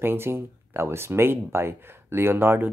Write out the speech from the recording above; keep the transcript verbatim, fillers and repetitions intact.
Painting that was made by Leonardo.